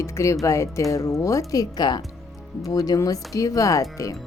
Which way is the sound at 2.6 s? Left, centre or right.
Left.